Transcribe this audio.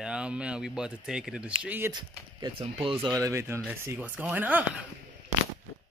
Yeah, man, we about to take it to the street, get some pulls out of it, and let's see what's going on.